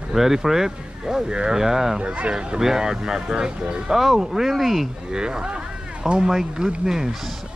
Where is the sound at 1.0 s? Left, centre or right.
Right.